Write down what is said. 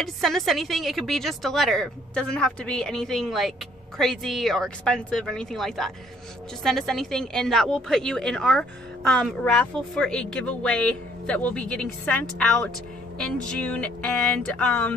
Send us anything. It could be just a letter. It doesn't have to be anything like crazy or expensive or anything like that. Just send us anything and that will put you in our raffle for a giveaway that will be getting sent out in June. And